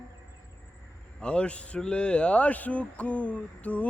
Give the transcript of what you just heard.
আসলে আসুক।